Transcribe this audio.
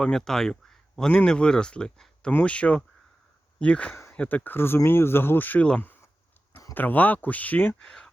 Пам'ятаю, вони не виросли, тому що їх, я так розумію, заглушила трава, кущі.